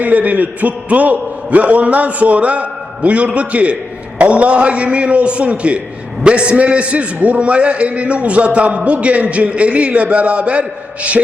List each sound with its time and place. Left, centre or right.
0.0 s a man's voice: right